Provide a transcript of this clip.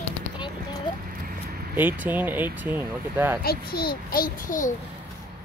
18, 18. Look at that. 18, 18.